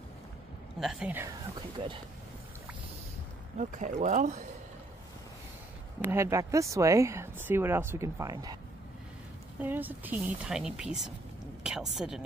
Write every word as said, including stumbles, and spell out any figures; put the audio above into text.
Nothing. Okay, good. Okay, well, I'm gonna head back this way and see what else we can find. There's a teeny tiny piece of chalcedony.